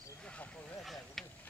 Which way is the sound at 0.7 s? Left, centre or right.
Centre.